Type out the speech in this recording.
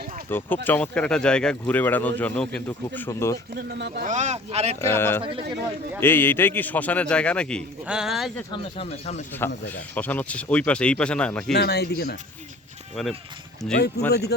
তো খুব চমৎকার একটা জায়গা ঘুরে বেড়ানোর জন্য কিন্তু খুব সুন্দর। এইটাই কি শ্মশানের জায়গা নাকি? হ্যাঁ, এই যে সামনে সামনে সামনে শ্মশানের জায়গা। শ্মশান হচ্ছে ওই পাশে, এই পাশে না নাকি? না না, এইদিকে না। মানে ওই পূর্ব দিকে।